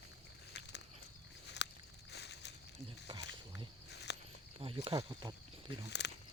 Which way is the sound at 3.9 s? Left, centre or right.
Left.